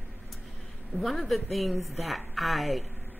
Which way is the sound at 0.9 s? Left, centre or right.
Centre.